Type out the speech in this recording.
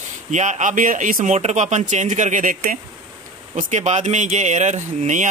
या अब ये इस मोटर को अपन चेंज करके देखते हैं, उसके बाद में ये एरर नहीं।